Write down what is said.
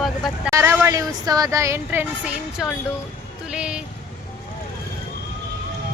ಬತ್ತ ಕರಾವಳಿ ಉತ್ಸವದ ಎಂಟ್ರೆನ್ಸ್ ಇಂಚೊಂಡು ತುಲೆ.